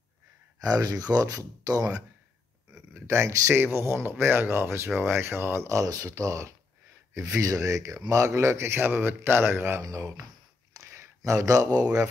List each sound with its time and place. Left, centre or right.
0.6 s speech: right
2.9 s speech: right
10.9 s a sound: right
11.3 s speech: right